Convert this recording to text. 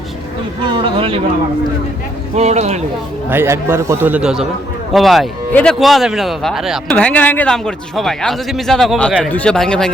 তুমি 15টা ধরে নেবেন আমার কাছ থেকে। 15টা ধরে নেবেন। ভাই, একবার কত হলে দেওয়া যাবে? ও ভাই, এটা কোয়া যাবে না দাদা। আরে ভেঙে ভেঙে দাম করছে সবাই, আমি যদি মিশা দেখো। আচ্ছা, 200 ভাঙে ভাঙে।